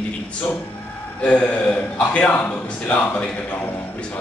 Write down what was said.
Indirizzo, hackerando queste lampade che abbiamo preso.